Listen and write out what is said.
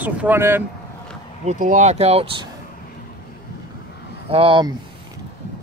Front end with the lockouts.